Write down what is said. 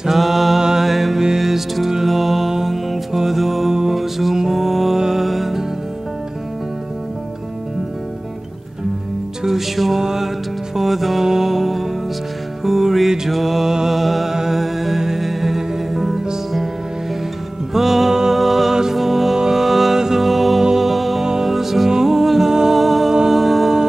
Time is too long for those who mourn, too short for those who rejoice. But for those who love.